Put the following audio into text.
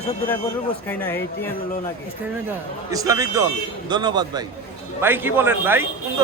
গরুর গোস খাই না, এইটি হলো নাকি? ইসলামিক দল। ধন্যবাদ ভাই। ভাই কি বলেন ভাই, কোন দল?